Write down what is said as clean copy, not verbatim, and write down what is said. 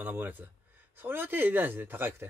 なんぼのやつ。それは手入れないですね、高くて。